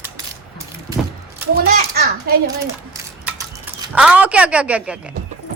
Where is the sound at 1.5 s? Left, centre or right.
Right.